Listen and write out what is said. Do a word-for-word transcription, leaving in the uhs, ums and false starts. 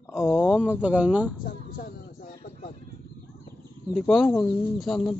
Oo, matagal na. Saan, saan, ano, sa Pagpag? Hindi ko alam kung saan na.